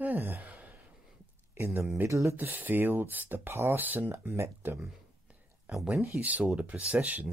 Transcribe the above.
In the middle of the fields the parson met them, and when he saw the procession.